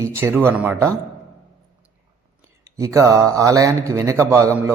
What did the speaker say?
చెరువు అన్నమాట. ఇక ఆలయానికి వెనుక భాగంలో.